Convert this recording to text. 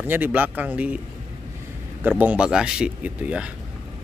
Di belakang di gerbong bagasi gitu ya.